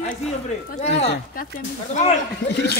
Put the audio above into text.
Ay, sí, hombre. Casi.